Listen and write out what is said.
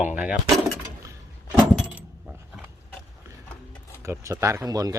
ล่องนะครับ กดสตาร์ทข้างบนก็